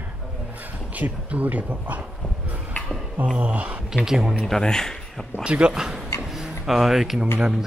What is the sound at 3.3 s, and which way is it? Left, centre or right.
Speech, right.